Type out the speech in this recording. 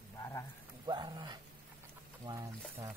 Barah, barah. Mantap.